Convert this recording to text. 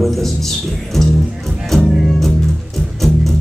With us in spirit.